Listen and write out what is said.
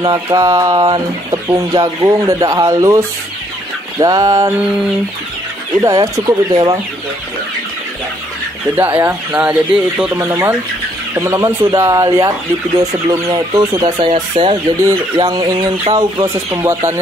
Menggunakan tepung jagung, dedak halus, dan udah ya, cukup itu ya Bang. Dedak ya. Nah, jadi itu teman-teman sudah lihat di video sebelumnya, itu sudah saya share. Jadi yang ingin tahu proses pembuatannya.